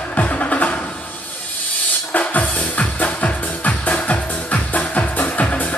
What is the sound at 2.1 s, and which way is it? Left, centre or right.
Music, left.